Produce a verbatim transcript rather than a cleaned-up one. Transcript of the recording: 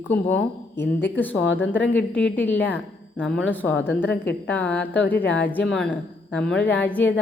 ക്കുമ്പോൾ ഇന്ത്യക്ക് സ്വാതന്ത്ര്യം കിട്ടിയിട്ടില്ല. നമ്മൾ സ്വാതന്ത്ര്യം കിട്ടാത്ത ഒരു രാജ്യമാണ്. നമ്മുടെ രാജ്യം ഏതാ?